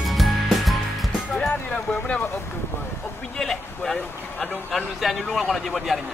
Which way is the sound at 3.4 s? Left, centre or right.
Centre.